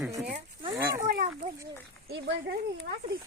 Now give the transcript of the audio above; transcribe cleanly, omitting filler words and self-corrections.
Mummy બોલા બધી. એ બધા વાસળી.